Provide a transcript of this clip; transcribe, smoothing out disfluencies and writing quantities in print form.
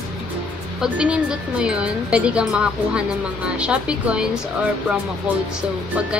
Pag pinindot mo yun, pwede kang makakuha ng mga Shopee coins or promo code. So, pagka